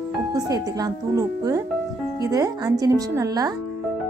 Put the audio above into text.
உப்பு சேர்த்துக்கலாம், தூள் உப்பு. இது 5 நிமிஷம் நல்லா